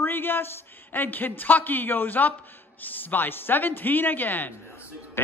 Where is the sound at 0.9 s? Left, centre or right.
Left.